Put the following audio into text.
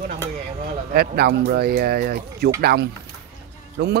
Ếch đồng rồi chuột đồng. Đúng.